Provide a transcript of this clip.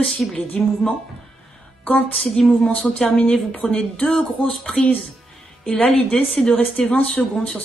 Possible les 10 mouvements. Quand ces 10 mouvements sont terminés, vous prenez deux grosses prises. Et là, l'idée, c'est de rester 20 secondes sur